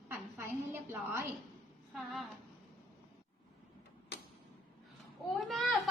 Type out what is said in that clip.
ปั่นไฟให้เรียบร้อย ค่ะ โอ้ยแม่